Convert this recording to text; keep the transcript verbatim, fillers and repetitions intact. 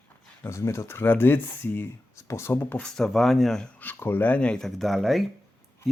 nazwijmy to tradycji, sposobu powstawania, szkolenia i tak dalej.